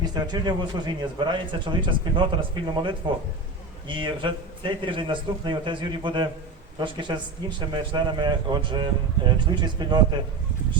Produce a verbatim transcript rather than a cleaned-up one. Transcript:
Після вечірнього богослужіння збирається чоловіча спільнота на спільну молитву. І вже цей тиждень наступний отець Юрій буде трошки ще з іншими членами, отже, е, чоловічої спільноти.